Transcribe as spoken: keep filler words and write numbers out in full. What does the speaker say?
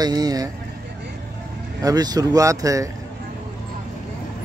ही है, अभी शुरुआत है।